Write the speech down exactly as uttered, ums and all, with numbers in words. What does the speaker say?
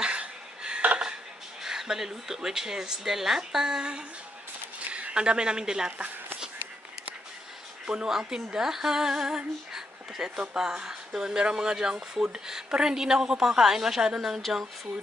Maluluto, which is delata. Ang dami naming delata. Puno ang tindahan. Tapos ito pa. Doon, merong mga junk food. Pero hindi na ako kumakain masyado ng junk food.